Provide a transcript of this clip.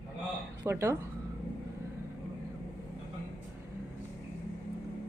Photo.